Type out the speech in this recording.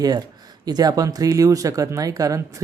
Here. इथे आपण three लिहू शकत नाही, कारण थ्री.